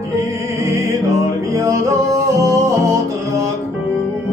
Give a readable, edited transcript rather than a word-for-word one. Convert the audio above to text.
Di dar mia.